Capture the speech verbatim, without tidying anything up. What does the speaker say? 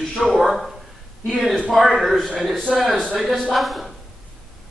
Shore, he and his partners, and it says they just left him.